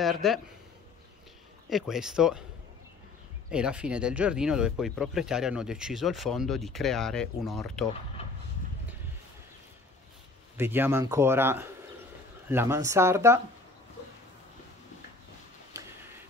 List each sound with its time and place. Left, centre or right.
0.0 s speech: centre
1.7 s speech: centre
3.4 s speech: centre
10.6 s a man's voice: centre